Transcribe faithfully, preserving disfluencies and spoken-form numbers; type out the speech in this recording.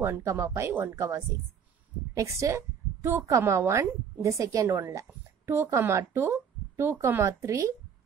One comma five, one comma six. Next two comma one, இந்த second ஒன்ல two comma two, two comma three.